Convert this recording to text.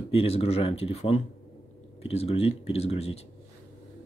Перезагружаем телефон. Перезагрузить, перезагрузить.